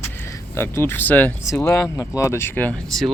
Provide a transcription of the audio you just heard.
Так, тут все ціле, накладочка ціла.